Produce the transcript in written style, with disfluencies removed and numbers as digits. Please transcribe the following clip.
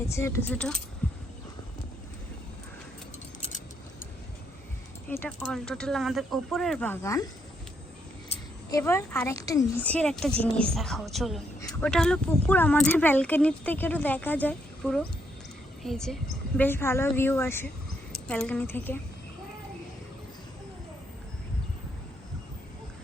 ছোটো ছোটো। এটা অল টোটাল আমাদের ওপরের বাগান। এবার আরেকটা নিচের একটা জিনিস দেখাবো, চলুন। ওটা হলো পুকুর, আমাদের ব্যালকনির থেকেও দেখা যায় পুরো। এই যে বেশ ভালো ভিউ আসে ব্যালকনি থেকে।